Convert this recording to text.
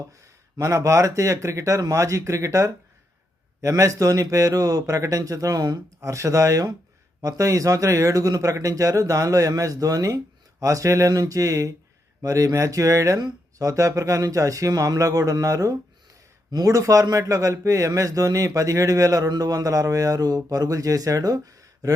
మన భారతీయ క్రికెటర్, మాజీ cricketer MS Dhoni పేరు ప్రకటించడం హర్షదాయం. మొత్తం ఈ సంవత్సరం 7గురిని ప్రకటించారు. దానిలో ఎంఎస్ ధోని, ఆస్ట్రేలియా నుంచి మరి Matthew Hayden, south Africa నుంచి హషీమ్ ఆమ్లా కూడా ఉన్నారు. 3 ఫార్మాట్లో కలిపి ఎంఎస్ ధోని 17,266 పరుగులు చేశాడు.